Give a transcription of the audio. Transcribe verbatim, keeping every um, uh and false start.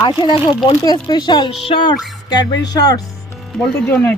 আছে দেখো বল্টু special shorts, Cadbury shorts বল্টুর জন্য।